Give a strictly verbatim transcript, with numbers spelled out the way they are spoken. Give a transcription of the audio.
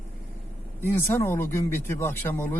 İnsanoğlu gün bitip akşam olunca.